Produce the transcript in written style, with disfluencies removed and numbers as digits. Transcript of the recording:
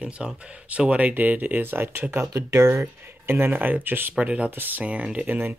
Soft. So what I did is I took out the dirt and then I just spread it out the sand, and then